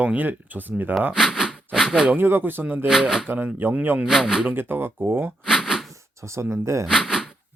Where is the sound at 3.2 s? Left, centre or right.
Right.